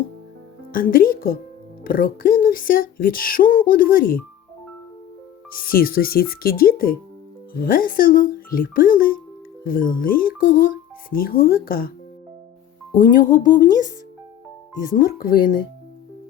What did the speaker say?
Андрійко прокинувся від шуму у дворі. Всі сусідські діти весело ліпили великого сніговика. У нього був ніс із морквини.